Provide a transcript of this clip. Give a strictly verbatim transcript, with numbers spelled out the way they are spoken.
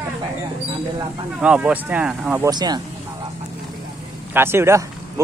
Oh, bosnya, sama bosnya. Kasih udah.